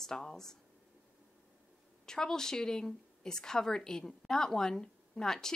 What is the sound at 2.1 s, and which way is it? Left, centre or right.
Speech, centre.